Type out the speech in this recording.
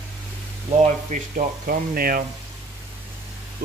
Livefish.com. Now,